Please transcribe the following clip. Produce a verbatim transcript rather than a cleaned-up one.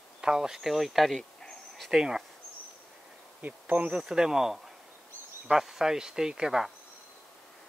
倒しておいたりしています。一本ずつでも伐採していけば。